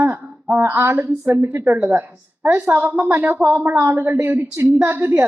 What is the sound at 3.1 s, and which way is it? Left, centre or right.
A woman's voice, right.